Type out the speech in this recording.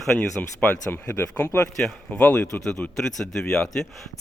Механізм з пальцем іде в комплекті. Вали тут ідуть 39.